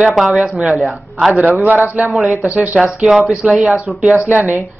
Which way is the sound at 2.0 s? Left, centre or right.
Centre.